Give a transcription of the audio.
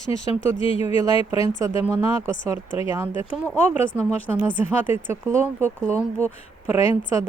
Тут є ювілей принца де Монако, сорт троянди, тому образно можна називати цю клумбу клумбу принца.